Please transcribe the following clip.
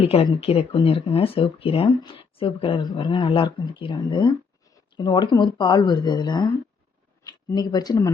கிழங்கு கீரை கொஞ்சம் இருக்குங்க. சிவப்பு கீரை, சிவப்பு கலர் இருக்குது பாருங்கள், நல்லாயிருக்கும் இந்த கீரை வந்து. கொஞ்சம் உடைக்கும் போது பால் வருது அதில். இன்றைக்கி பறித்து நம்ம.